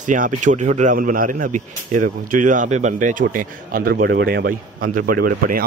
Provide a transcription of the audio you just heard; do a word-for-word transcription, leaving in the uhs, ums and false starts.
यहाँ पे छोटे छोटे रावण बना रहे हैं ना अभी, ये देखो जो जो यहाँ पे बन रहे हैं छोटे, अंदर बड़े बड़े हैं भाई, अंदर बड़े बड़े पड़े हैं।